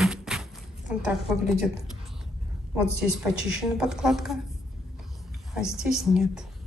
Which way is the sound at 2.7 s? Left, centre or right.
Centre.